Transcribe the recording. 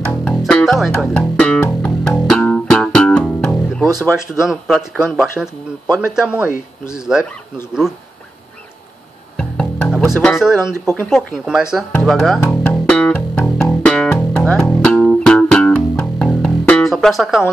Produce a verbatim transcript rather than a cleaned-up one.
Isso aqui tá lento ainda. Depois você vai estudando, praticando bastante. Pode meter a mão aí nos slap, nos groove. Aí você vai acelerando de pouquinho em pouquinho. Começa devagar, né? Só pra sacar onda.